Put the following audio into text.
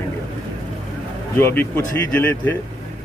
जो अभी कुछ ही जिले थे।